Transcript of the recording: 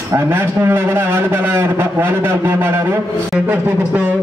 National లో కూడా volleyball game ఆడారు. ఇంట్రెస్ట్ చూపిస్తే.